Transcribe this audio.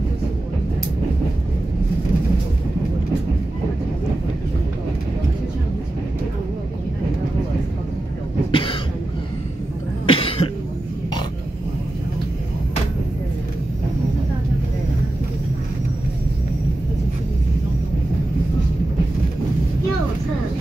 右侧。